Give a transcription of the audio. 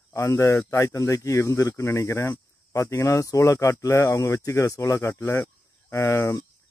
அந்த தாய் தந்தைக்கு இருந்திருக்குன்னு நினைக்கிறேன். பார்த்தீங்கன்னா சோளக்காட்டில் அவங்க வச்சுக்கிற சோளக்காட்டில்.